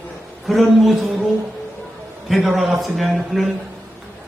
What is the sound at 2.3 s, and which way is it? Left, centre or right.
A man's voice, centre.